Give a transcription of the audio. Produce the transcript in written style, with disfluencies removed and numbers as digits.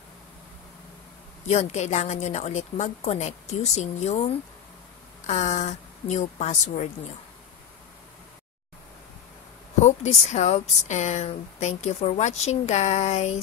Yon, kailangan nyo na ulit mag-connect using yung new password nyo. Hope this helps and thank you for watching, guys.